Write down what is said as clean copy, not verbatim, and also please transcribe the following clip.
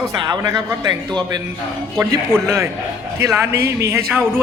สาวๆนะครับก็แต่งตัวเป็นคนญี่ปุ่นเลย ที่ร้านนี้มีให้เช่าด้วย。